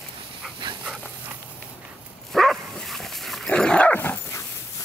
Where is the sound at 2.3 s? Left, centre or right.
Centre.